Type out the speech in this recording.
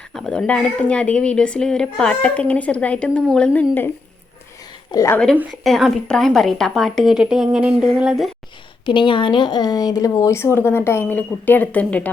അപ്പോൾ അതുകൊണ്ടാണ് ഇപ്പം ഞാൻ അധികം വീഡിയോസിൽ ഒരു പാട്ടൊക്കെ ഇങ്ങനെ ചെറുതായിട്ടൊന്ന് മൂളുന്നുണ്ട്. എല്ലാവരും അഭിപ്രായം പറയട്ടെ ആ പാട്ട് കേട്ടിട്ട് എങ്ങനെയുണ്ട് എന്നുള്ളത്. പിന്നെ ഞാൻ ഇതിൽ വോയിസ് കൊടുക്കുന്ന ടൈമിൽ കുട്ടി അടുത്തുണ്ട് കേട്ടോ.